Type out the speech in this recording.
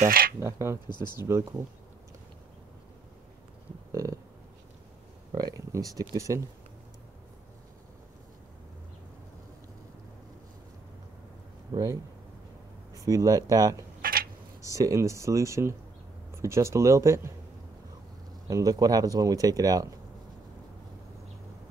Background, because this is really cool. Right, let me stick this in. Right, if we let that sit in the solution for just a little bit, and look what happens when we take it out.